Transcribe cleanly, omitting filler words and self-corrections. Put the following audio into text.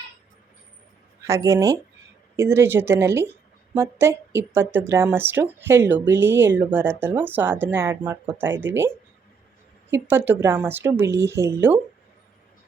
ಹಾಗೆಯೇ ಇದರ ಜೊತೆಯಲ್ಲಿ ಮತ್ತೆ 20 ಗ್ರಾಮಷ್ಟು ಎಳ್ಳು, ಬಿಳಿ ಎಳ್ಳು ಬರುತ್ತಲ್ವ, ಸೊ ಅದನ್ನು ಆ್ಯಡ್ ಮಾಡ್ಕೋತಾ ಇದ್ದೀವಿ. 20 ಗ್ರಾಮಷ್ಟು ಬಿಳಿ ಎಳ್ಳು.